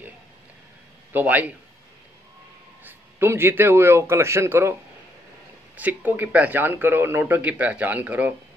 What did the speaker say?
तो भाई तुम जीते हुए हो, कलेक्शन करो, सिक्कों की पहचान करो, नोटों की पहचान करो।